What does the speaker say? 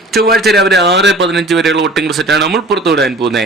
ചൊവ്വാഴ്ച രാവിലെ 6:15 വരെയുള്ള വോട്ടിംഗ് റിസൾട്ടാണ് നമ്മൾ പുറത്തുവിടാൻ പോകുന്നത്.